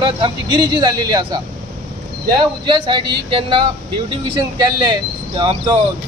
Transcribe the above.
आमची गिरीची जाल्लेली आसा. त्या उजव्या सायडीक जेन्ना ब्युटिफिकेशन केल्लें आमचो.